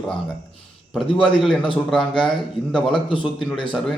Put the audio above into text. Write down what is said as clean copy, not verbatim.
சொல்கிறாங்க. பிரதிவாதிகள் என்ன சொல்கிறாங்க? இந்த வழக்கு சொத்தினுடைய சர்வே